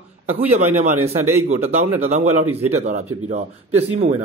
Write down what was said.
အခုရက်ပိုင်းထဲမှာတင် ဆန်တအိတ်ကို 1000 နဲ့ 1000 ခွဲလောက်ထိ ဈေးတက်သွားတာဖြစ်ပြီးတော့ ပစ္စည်းမဝင်တာ။